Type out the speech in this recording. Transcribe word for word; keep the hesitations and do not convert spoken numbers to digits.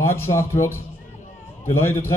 Beratschlagt wird. Die Leute treffen.